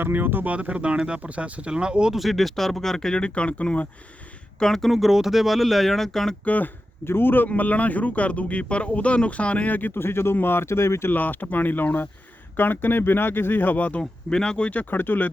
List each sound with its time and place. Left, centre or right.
0.0 s speech: right
0.5 s speech: right
2.1 s speech: centre; by 3.8 s left
4.6 s speech: centre
6.4 s speech: left
7.0 s speech: left
9.9 s speech: left
11.1 s speech: left
14.0 s speech: centre
14.7 s speech: left